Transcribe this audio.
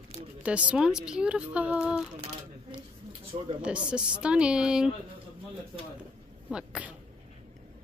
This one's beautiful. This is stunning. Look.